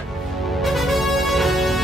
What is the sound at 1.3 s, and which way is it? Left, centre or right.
Music, centre.